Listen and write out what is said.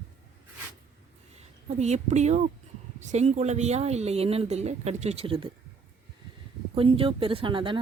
அது எப்படியோ செங்குளவியா இல்லை என்னன்னு இல்லை, கடிச்சு வச்சிருது. கொஞ்சம் பெருசானால் தானே.